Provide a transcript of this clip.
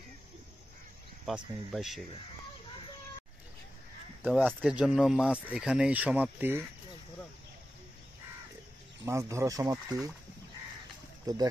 5 minute 22 second. তবে আজকের জন্য মাছ এখানেই সমাপ্তি, মাছ ধরা সমাপ্তি। তো।